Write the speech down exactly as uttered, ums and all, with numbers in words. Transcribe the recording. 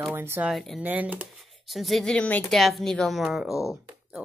Go inside, and then since they didn't make Daphne, Velma, or, oh,